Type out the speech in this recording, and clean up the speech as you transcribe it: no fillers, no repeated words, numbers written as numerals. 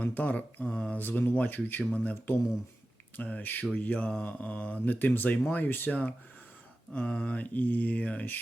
Коментар, звинувачуючи мене в тому, що я не тим займаюся і